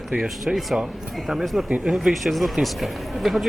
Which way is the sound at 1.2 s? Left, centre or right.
Centre.